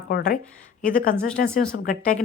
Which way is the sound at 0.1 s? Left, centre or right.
Left.